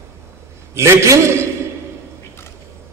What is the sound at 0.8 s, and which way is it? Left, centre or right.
Speech, right.